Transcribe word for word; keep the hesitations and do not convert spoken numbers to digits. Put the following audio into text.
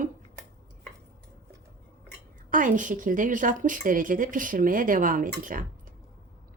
Aynı şekilde yüz altmış derecede pişirmeye devam edeceğim.